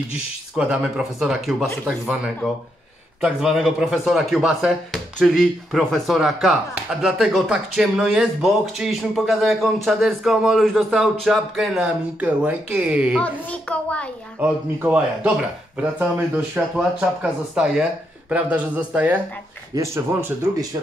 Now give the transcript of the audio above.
Dziś składamy profesora Kiełbasę, tak zwanego profesora Kiełbasę, czyli profesora K. A dlatego tak ciemno jest, bo chcieliśmy pokazać, jaką czaderską Oluś dostał czapkę na Mikołajki. Od Mikołaja. Od Mikołaja. Dobra, wracamy do światła. Czapka zostaje. Prawda, że zostaje? Tak. Jeszcze włączę drugie światło.